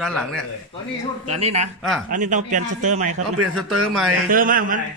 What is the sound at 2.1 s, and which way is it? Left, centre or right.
A man's voice, right.